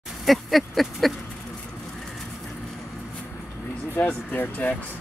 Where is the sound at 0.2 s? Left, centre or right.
Centre.